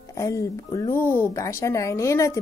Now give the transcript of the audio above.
قلب، قلوب، عشان عينينا.